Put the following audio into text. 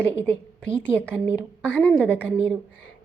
ಇದೆ ಪ್ರೀತಿಯ ಕಣ್ಣೀರು, ಆನಂದದ ಕಣ್ಣೀರು.